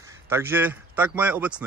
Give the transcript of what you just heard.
Takže tak moje obecné.